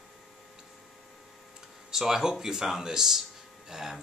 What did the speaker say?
So I hope you found this